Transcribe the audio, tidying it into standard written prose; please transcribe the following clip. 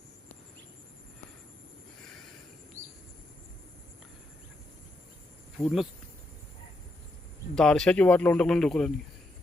पूर्ण दारशाची वाट लावून टाकलं डुकरांनी.